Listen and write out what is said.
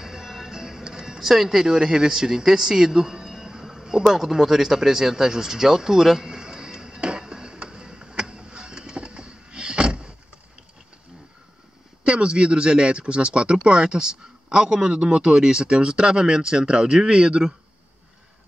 Seu interior é revestido em tecido. O banco do motorista apresenta ajuste de altura. Temos vidros elétricos nas quatro portas. Ao comando do motorista temos o travamento central de vidro.